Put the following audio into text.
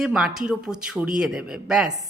মাটির ওপর ছড়িয়ে দেবে, ব্যাস।